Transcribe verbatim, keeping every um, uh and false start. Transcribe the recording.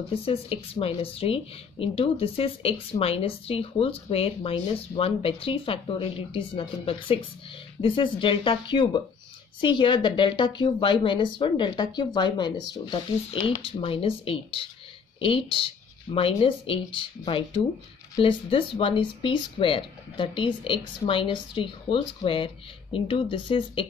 This is x minus three into this is x minus three whole square minus one by three factorial, it is nothing but six. This is delta cube. See here the delta cube y minus one, delta cube y minus two, that is eight minus eight. eight minus eight by two plus this one is p square, that is x minus three whole square into this is x.